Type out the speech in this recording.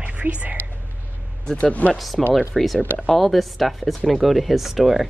My freezer. It's a much smaller freezer, but all this stuff is going to go to his store.